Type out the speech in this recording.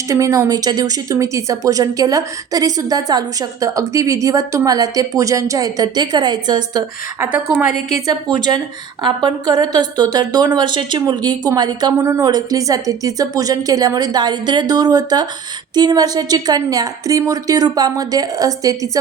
अष्टमी नवमीच्या दिवशी तुम्ही तिचं पूजन केलं तरीसुद्धा चालू शकतं. अगदी विधिवत तुम्हाला ते पूजन जे आहे तर ते करायचं असतं. आता कुमारिकेचं पूजन आपण करत असतो तर 2 वर्षाची मुलगी कुमारिका म्हणून ओळखली जाते. तिचं पूजन केल्यामुळे दारिद्र्य दूर होतं. 3 वर्षाची कन्या त्रिमूर्ती रूपामध्ये असते, तिचं.